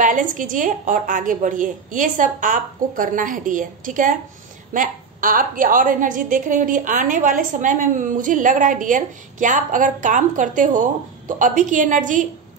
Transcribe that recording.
Balance कीजिए और आगे बढ़िए, ये सब आपको करना है डियर, ठीक है। मैं आपकी और एनर्जी देख रही हूँ डियर, आने वाले समय में मुझे लग रहा है डियर कि आप अगर काम करते हो तो अभी की एनर्जी।